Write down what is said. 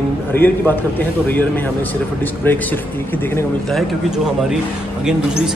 rear की बात करते हैं तो रियर में हमें सिर्फ डिस्क ब्रेक सिर्फ एक ही देखने को मिलता है, क्योंकि जो हमारी अगेन दूसरी